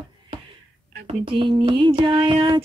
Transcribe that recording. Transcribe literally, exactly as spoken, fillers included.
Abdiin जाया।